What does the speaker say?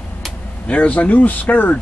There's a new scourge.